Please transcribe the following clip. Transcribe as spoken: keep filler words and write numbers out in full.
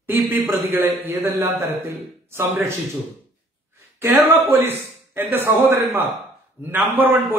T P പ്രതികളെ ഏതെല്ലാം തരത്തിൽ സംരക്ഷിച്ചു. കേരള പോലീസ്, എന്റെ സഹോദരന്മാർ, നമ്പർ വൺ.